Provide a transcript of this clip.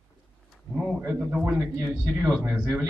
Ну, это довольно-таки серьезное заявление.